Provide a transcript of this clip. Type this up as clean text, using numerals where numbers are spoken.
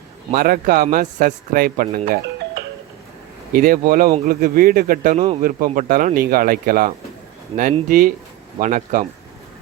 மறக்காமல் சப்ஸ்கிரைப் பண்ணுங்கள். இதே போல் உங்களுக்கு வீடு கட்டணும் விருப்பப்பட்டாலும் நீங்கள் அழைக்கலாம். நன்றி, வணக்கம்.